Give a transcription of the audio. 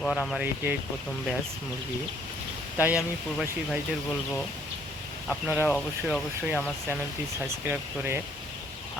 পর আমার এইটাই প্রথম ব্যাচ মুরগি। তাই আমি প্রবাসী ভাইদের বলবো, আপনারা অবশ্যই অবশ্যই আমার চ্যানেলটি সাবস্ক্রাইব করে।